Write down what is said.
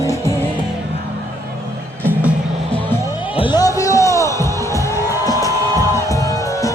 I love you all.